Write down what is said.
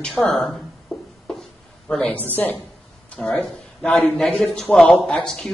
Term remains the same. All right. Now I do negative 12x cubed.